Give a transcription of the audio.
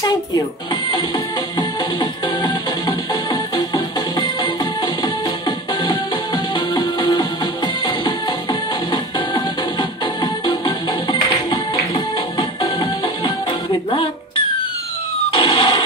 Thank you. Good luck.